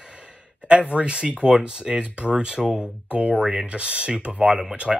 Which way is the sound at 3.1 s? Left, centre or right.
Right.